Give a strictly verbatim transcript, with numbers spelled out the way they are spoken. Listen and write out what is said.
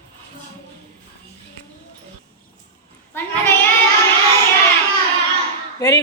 Very.